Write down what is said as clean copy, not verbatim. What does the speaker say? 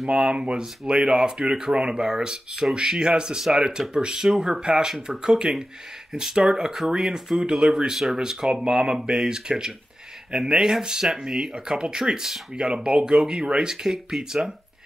Mom was laid off due to coronavirus, so she has decided to pursue her passion for cooking and start a Korean food delivery service called Mama Bae's Kitchen. And they have sent me a couple treats. We got a bulgogi rice cake pizza.